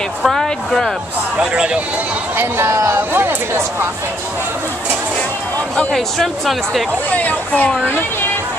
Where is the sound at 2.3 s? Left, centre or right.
Right.